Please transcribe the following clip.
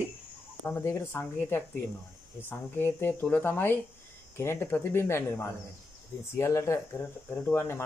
ඕනම දෙයකට සංකේතයක් තියෙන්න ඕනේ. ඒ සංකේතය තුල තමයි කෙනෙක්ට ප්‍රතිබිම්බයක් නිර්මාණය වෙන්නේ. ඉතින් සියල්ලට පෙරටුවන්නේ.